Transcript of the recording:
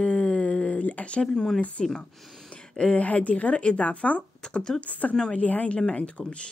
الأعشاب المنسمه. هذه غير اضافه، تقدروا تستغنوا عليها الا ما عندكمش.